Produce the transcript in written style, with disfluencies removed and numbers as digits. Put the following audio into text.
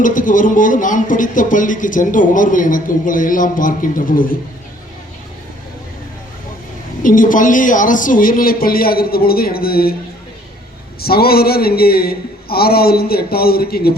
பள்ளிக்கூடத்துக்கு வரும்போது நான் படித்த பள்ளிக்கு சென்ற உணர்வு எனக்கு உங்களை எல்லாம் பார்க்கின்ற பொழுது. இங்கு பள்ளி அரசு உயர்நிலைப் பள்ளியாக இருந்த பொழுது எனது சகோதரர் இங்கே 6வதுலேருந்து 8வது வரைக்கும் இங்கே.